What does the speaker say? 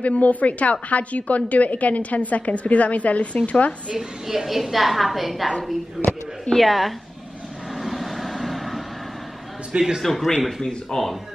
Been more freaked out had you gone do it again in 10 seconds, because that means they're listening to us. If that happened, that would be really weird. Yeah. The speaker's still green, which means it's on.